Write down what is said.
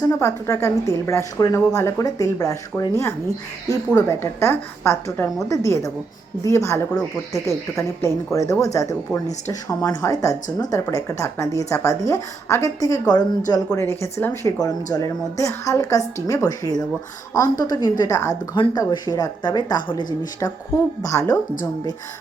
জন্য পাত্রটাকে আমি তেল ব্রাশ করে নেবো ভালো করে। তেল ব্রাশ করে নিয়ে আমি এই পুরো ব্যাটারটা পাত্রটার মধ্যে দিয়ে দেবো। দিয়ে ভালো করে উপর থেকে একটুখানি প্লেন করে দেবো যাতে উপর নিচটা সমান হয় তার জন্য। তারপরে একটা ঢাকনা দিয়ে চাপা দিয়ে আগের থেকে গরম জল করে রেখেছিলাম, সেই গরম জলের মধ্যে হালকা স্টিমে বসিয়ে দেবো। অন্তত কিন্তু এটা আধ ঘন্টা বসিয়ে রাখতে হবে, তাহলে জিনিসটা খুব ভালো জমবে।